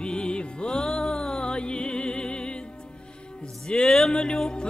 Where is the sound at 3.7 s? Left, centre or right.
Centre.